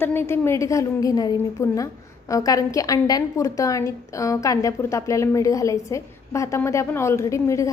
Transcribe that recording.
तर इथे मीठ घालून घेणार आहे मी पुन्हा, कारण की अंड्यांपुरतं आणि कांद्यापुरतं आपल्याला मीठ घालायचं आहे. भातामध्ये आपण ऑलरेडी मीठ.